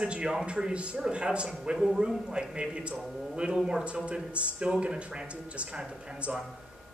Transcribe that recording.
The geometry sort of have some wiggle room, like maybe it's a little more tilted, it's still going to transit, just kind of depends on